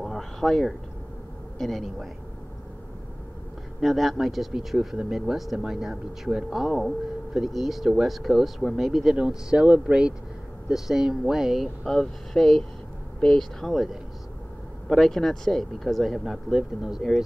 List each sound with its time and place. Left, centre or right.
0.0 s a sound: centre
1.6 s speech: centre
3.8 s speech: centre
14.9 s speech: centre